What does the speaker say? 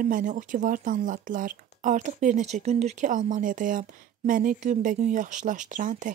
Məni o ki var danladılar. Artıq bir neçə gündür ki, Almaniyadayam. Məni günbəgün yaxşılaşdıran tək.